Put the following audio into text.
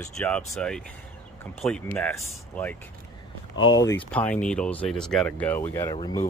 This job site, complete mess. Like all these pine needles, they just gotta go. We gotta remove.